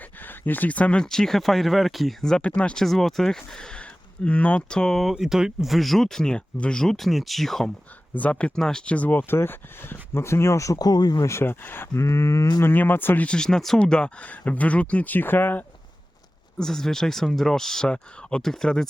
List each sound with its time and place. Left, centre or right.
0.0 s speech: left; by 5.1 s centre
5.1 s speech: centre
8.1 s speech: centre; by 11.3 s left
11.3 s speech: left
11.9 s a sound: left
12.6 s speech: left
13.2 s speech: centre; by 15.6 s left
16.6 s speech: centre